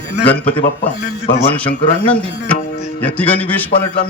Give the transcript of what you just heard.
गणपती बाप्पा, भगवान शंकर आणि नंदी या तिघांनी वेश पालटला.